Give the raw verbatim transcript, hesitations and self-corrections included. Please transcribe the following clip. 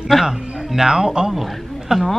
Yeah. Now? Oh. No.